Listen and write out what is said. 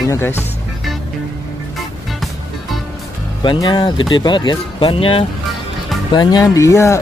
Punya guys. Bannya gede banget guys. Bannya dia.